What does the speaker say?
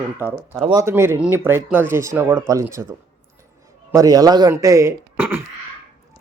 ఉంటారు. తర్వాత మీరు ఎన్ని ప్రయత్నాలు చేసినా కూడా ఫలించదు. మరి ఎలాగంటే,